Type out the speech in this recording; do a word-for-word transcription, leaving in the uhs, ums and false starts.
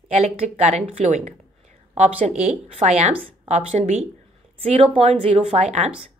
electric current flowing? Option A five amps, option B zero point zero five amps,